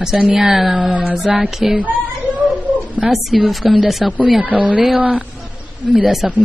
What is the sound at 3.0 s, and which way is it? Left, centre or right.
Speech, centre.